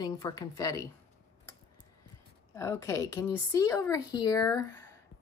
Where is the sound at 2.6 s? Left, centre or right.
Centre.